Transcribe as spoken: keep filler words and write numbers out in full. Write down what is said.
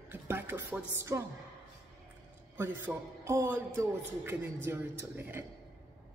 The battle for the strong, but it's for all those who can endure it to the end.